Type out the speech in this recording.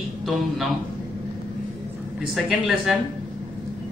Tum Nam. The second lesson.